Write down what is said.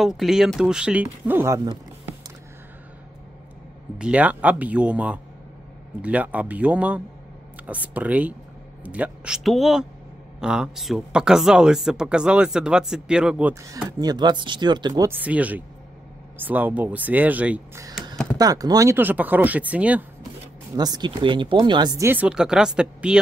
Клиенты ушли. Ну ладно. Для объема. Для объема спрей. Для... Что? А, все. Показалось. Показалось 21 год. Нет, 24 год свежий. Слава богу, свежий. Так, ну они тоже по хорошей цене. На скидку я не помню. А здесь вот как раз-то.